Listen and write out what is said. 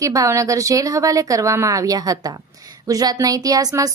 Bhavnagar jail હવાલે કરવામાં આવ્યા હતા. ગુજરાતના ઇતિહાસમાં.